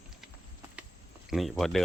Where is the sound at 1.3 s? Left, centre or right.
Centre.